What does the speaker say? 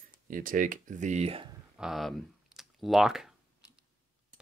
You take the lock.